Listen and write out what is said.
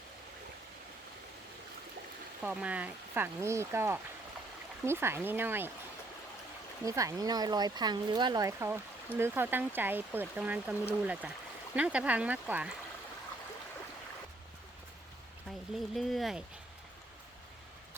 พอมาฝั่งนี้ก็ มีฝายน้อยๆมีฝายน้อยๆรอยพังหรือว่ารอยเขาหรือเขาตั้งใจเปิดตรงนั้นก็ไม่รู้ละจ้ะน่าจะพังมากกว่า ไปเรื่อยๆ